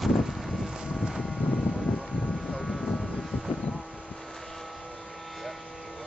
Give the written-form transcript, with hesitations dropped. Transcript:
Yeah.